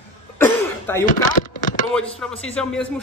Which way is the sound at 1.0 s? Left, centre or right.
Left.